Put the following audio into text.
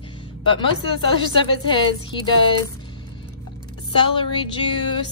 But most of this other stuff is his. He does celery juice.